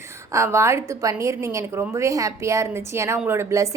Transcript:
வாழ்த்து பண்ணியிருந்தீங்க. எனக்கு ரொம்பவே ஹாப்பியாக இருந்துச்சு. ஏன்னா உங்களோட பிளெஸிங்.